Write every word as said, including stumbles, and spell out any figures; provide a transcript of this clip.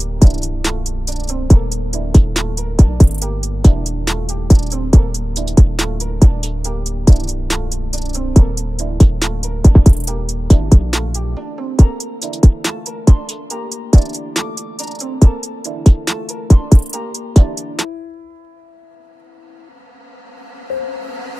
(no speech)